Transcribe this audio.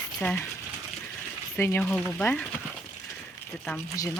Це синьо-голубе, це там жіноче.